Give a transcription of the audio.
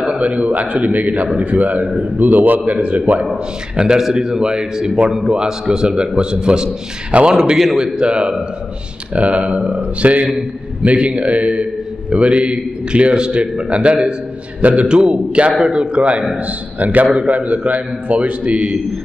Happen when you actually make it happen, if you do the work that is required. And that's the reason why it's important to ask yourself that question first. I want to begin with making a very clear statement, and that is that the two capital crimes, and capital crime is a crime for which the